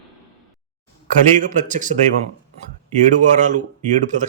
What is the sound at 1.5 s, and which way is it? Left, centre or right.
Speech, right.